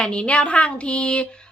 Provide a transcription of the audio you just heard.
นี่แนวทางที่